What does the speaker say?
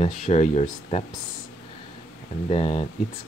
Measure your steps, and then it's